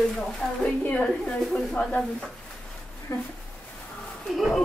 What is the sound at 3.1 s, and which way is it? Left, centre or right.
Speech, left.